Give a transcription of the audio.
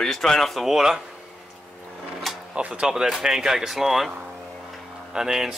We just drain off the water off the top of that pancake of slime and then